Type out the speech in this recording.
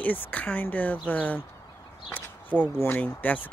It's kind of a forewarning. That's